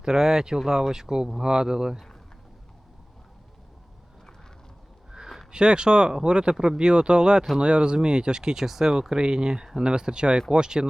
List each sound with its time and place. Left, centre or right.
0.0 s speech: centre
5.5 s speech: right